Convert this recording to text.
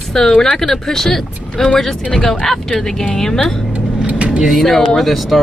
So we're not gonna push it, and we're just gonna go after the game. Yeah, you know, we're the star.